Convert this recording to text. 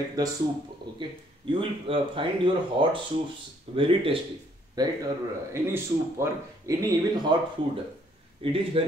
The soup, okay, you will find your hot soups very tasty, right? Or any soup or any even hot food, it is very